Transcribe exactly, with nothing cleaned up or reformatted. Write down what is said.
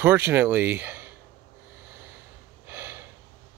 Fortunately,